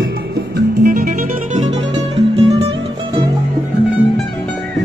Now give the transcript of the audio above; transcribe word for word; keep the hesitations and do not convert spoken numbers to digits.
(no speech)